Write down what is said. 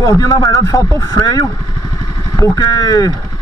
Gordinho, na verdade, faltou freio, porque